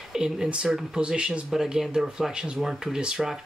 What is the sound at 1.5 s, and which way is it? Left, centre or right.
Speech, centre.